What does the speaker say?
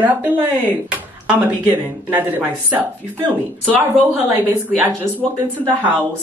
I feel like I'ma be giving, and I did it myself, you feel me? So I wrote her like, basically, I just walked into the house.